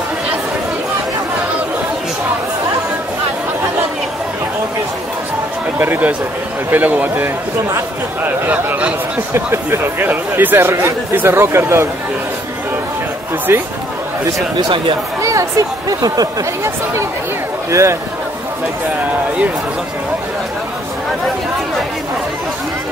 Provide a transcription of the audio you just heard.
El perrito ese, el pelo como tiene. Ah, es verdad, pelo largo. Y rockero, ¿no? He's a rocker dog. You see? This one here. Yeah, I see. And you have something in the ear. Yeah, like earrings or something, right?